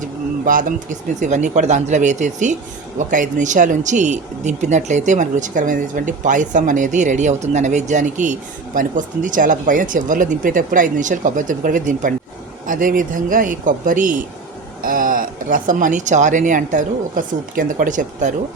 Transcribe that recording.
బాదం, కిస్మిస్ ఇవన్నీ కూడా దాంట్లో వేసేసి ఒక 5 నిమిషాల నుంచి దింపినట్లయితే మనకు రుచికరమైనటువంటి పాయసం అనేది రెడీ అవుతుంది. నైవేద్యానికి పనికొస్తుంది. చాలా పైన చివరిలో దింపేటప్పుడు 5 నిమిషాలు కొబ్బరి తురుము కూడా దింపండి. అదేవిధంగా ఈ కొబ్బరి రసం అని చారు అని అంటారు, ఒక సూప్ కింద కూడా చెప్తారు.